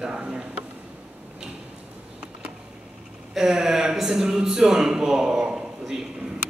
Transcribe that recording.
Questa introduzione un po' così.